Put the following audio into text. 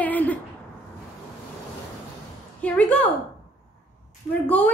Here we go. We're going.